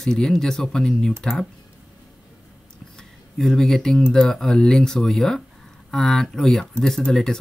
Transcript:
CDN. Just open in new tab. You will be getting the links over here. And oh yeah, this is the latest.